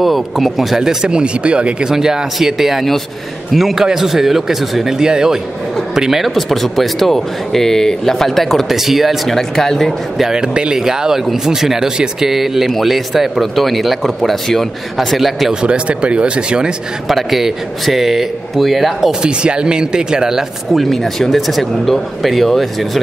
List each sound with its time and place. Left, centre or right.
0.0 s a man's voice: centre; by 1.9 s right
1.9 s a man's voice: centre
8.6 s a man's voice: centre
9.3 s speech: centre
10.2 s a man's voice: centre
15.6 s speech: right
17.1 s a man's voice: centre
19.2 s a man's voice: centre
20.7 s a man's voice: centre